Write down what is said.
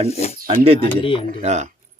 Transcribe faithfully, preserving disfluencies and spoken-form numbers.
अंडे आहेत त्याचे. अंडी, अंडी. हा.